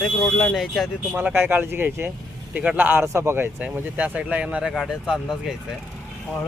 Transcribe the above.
एक रोडला न्यायच्या आधी तुम्हाला काय काळजी घ्यायची आहे, तिकडला आरसा बघायचा आहे, म्हणजे त्या साईडला येणाऱ्या गाड्याचा अंदाज घ्यायचा आहे. मग.